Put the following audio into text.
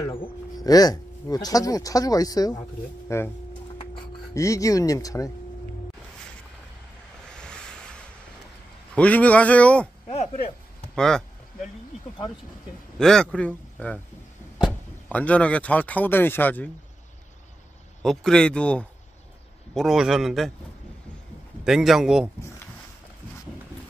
하려고? 예, 이거 차주가 있어요. 아, 그래요? 예. 이기훈님 차네. 조심히 가세요. 야, 그래요. 예. 이거 바로 시킬게. 예, 그래요. 예. 안전하게 잘 타고 다니셔야지. 업그레이드 보러 오셨는데, 냉장고.